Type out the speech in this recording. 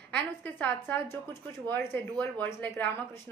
And उसके साथ साथ जो कुछ कुछ वर्ड्स है, dual words like Ramakrishna.